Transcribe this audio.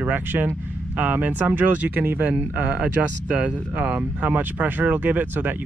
direction. And some drills you can even adjust the how much pressure it'll give it so that you